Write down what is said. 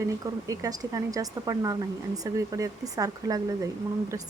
जेणेकरून एकाच ठिकाणी जास्त पडणार नाही आणि सगळीकडे अगदी सारखं लागलं जाईल, म्हणून ब्रश.